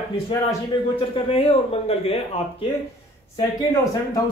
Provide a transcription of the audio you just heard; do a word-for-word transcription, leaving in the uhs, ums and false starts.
अपनी स्वयं राशि में गोचर कर रहे हैं और मंगल ग्रह आपके सेकंड और सेवेंथ हाउस।